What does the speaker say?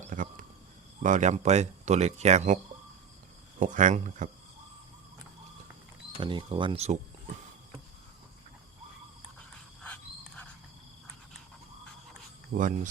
นะครับ บ่าวแหลมไปตัวเลขแค่หกหางนะครับ อันนี้ก็วันศุกร์ วัน